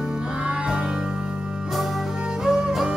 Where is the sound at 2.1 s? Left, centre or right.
Centre.